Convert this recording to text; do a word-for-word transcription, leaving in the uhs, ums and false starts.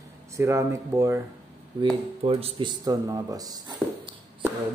Ceramic bore with forged piston mga boss. So